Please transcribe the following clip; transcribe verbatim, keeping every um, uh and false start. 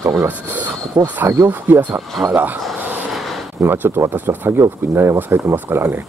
と思います。ここは作業服屋さん。あら。今ちょっと私は作業服に悩まされてますからね。